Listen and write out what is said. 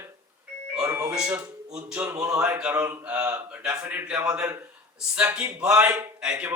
ওর ভবিষ্যৎ উজ্জ্বল মনে হয়, কারণ ডেফিনেটলি আমাদের সাকিব ভাই একেবারে।